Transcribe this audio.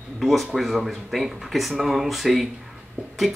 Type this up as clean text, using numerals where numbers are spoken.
Duas coisas ao mesmo tempo, porque senão eu não sei o que.